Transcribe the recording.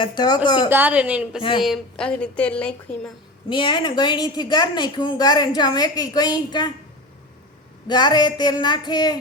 પછી ગારે ને પછી આગળ તેલ નાખ્યું એમાં. મેં હે ને ગયણીથી ગાર નાખ્યું, ગારે ને જામ એક કઈ કા ગારે તેલ નાખે.